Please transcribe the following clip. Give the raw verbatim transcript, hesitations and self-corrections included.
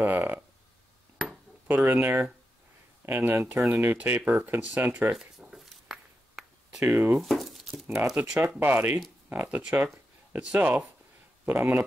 Uh, put her in there and then turn the new taper concentric to not the chuck body, not the chuck itself, but I'm gonna